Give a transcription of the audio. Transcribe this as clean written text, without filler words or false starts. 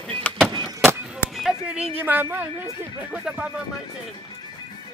É filhinho de mamãe? Vem aqui, pergunta pra mamãe dele.